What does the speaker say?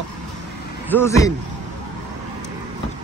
Giữ gìn.